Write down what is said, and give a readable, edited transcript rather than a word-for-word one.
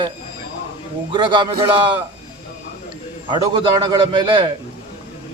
ಉಗ್ರಗಾಮಿಗಳ ಅಡಗುದಾಣಗಳ ಮೇಲೆ.